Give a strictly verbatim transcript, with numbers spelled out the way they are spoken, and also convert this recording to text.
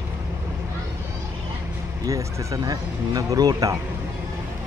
ये स्टेशन है नगरोटा।